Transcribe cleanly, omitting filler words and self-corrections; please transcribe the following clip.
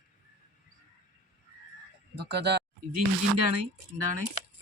ഇതൊക്കെ അതാ, ഇത് ഇഞ്ചിന്റെ ആണ്. എന്താണ്?